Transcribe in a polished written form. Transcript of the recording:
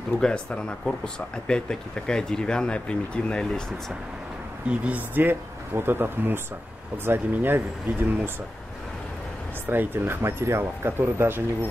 Другая сторона корпуса, опять-таки такая деревянная примитивная лестница. И везде вот этот мусор. Вот сзади меня виден мусор строительных материалов, который даже не